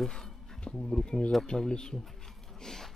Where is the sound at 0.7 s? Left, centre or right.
Left.